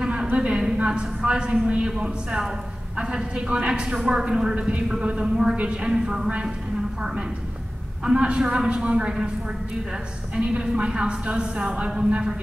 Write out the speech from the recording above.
Cannot live in, not surprisingly, it won't sell. I've had to take on extra work in order to pay for both a mortgage and for rent and an apartment. I'm not sure how much longer I can afford to do this, and even if my house does sell, I will never get